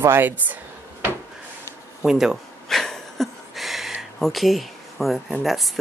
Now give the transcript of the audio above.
Provides window. Okay, well, and that's